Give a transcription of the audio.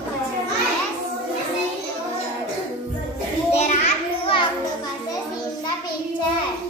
There are two octopuses in the picture.